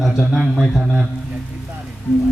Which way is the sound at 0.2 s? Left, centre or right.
Centre.